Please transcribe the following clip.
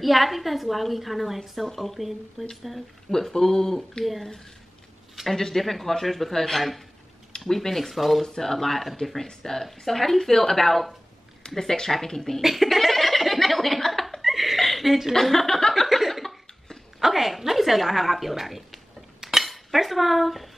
Yeah, I think that's why we kind of like so open with stuff. With food. Yeah. And just different cultures, because like we've been exposed to a lot of different stuff. So how do you feel about the sex trafficking thing in Atlanta? Bitch, really? Okay, let me tell y'all how I feel about it. First of all,